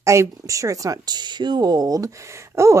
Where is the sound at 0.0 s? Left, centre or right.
Right.